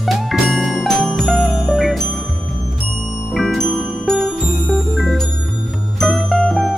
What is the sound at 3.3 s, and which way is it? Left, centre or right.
Music, centre.